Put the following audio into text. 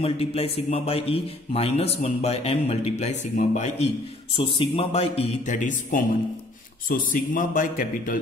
Multiply sigma by E minus 1 by m multiply sigma by E. So sigma by E, that is common. So sigma by capital